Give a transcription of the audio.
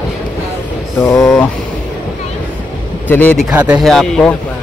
तो चलिए दिखाते हैं आपको।